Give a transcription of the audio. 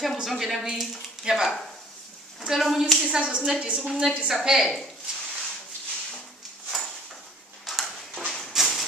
Themba uzongena kwi yaba. Ngicela omunye usisi azosincedisa ukumncedisa phela.